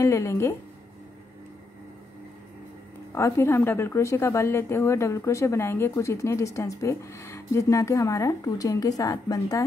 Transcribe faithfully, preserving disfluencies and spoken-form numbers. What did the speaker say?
ले लेंगे और फिर हम डबल क्रोशे का बल लेते हुए डबल क्रोशे बनाएंगे कुछ इतने डिस्टेंस पे जितना कि हमारा टू चेन के साथ बनता है।